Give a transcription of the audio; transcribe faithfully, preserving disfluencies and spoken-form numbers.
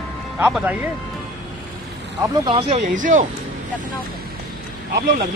आप बताइए, आप लोग कहाँ से हो? यहीं से हो? लखनऊ। आप लोग लखनऊ।